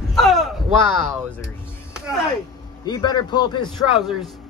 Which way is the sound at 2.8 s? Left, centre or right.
Centre.